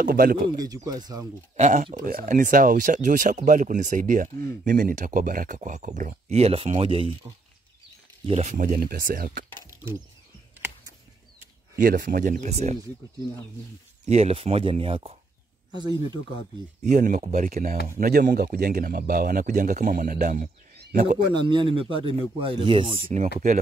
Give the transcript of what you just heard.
Kubali Wewe ungechukua zangu. Ah, ah, ni sawa, juu ushakubali kunisaidia, mimi nitakuwa baraka kwako bro. Hii 1000 hii. Hii 1000 ni pesa yako. Hii 1000 ni pesa yako. Ziko chini au nini? Hii 1000 ni yako. Sasa hii imetoka wapi? Hiyo nimekubariki nayo. Unajua Mungu akujengi na mabawa, anakujenga kama mwanadamu. Nimekuwa na 100 nimepata imekuwa 1000. Yes, nimekupea.